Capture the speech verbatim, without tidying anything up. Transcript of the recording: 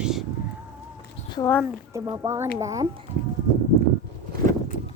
Soğan dikti babaannem.